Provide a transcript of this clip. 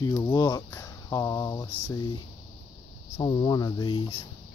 You look, let's see, it's on one of these.